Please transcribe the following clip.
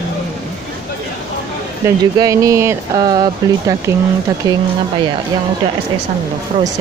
Dan juga ini beli daging apa ya, yang udah es-esan loh, frozen.